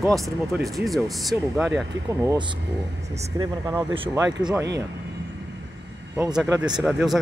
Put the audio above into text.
Gosta de motores diesel? Seu lugar é aqui conosco. Se inscreva no canal, deixe o like e o joinha. Vamos agradecer a Deus.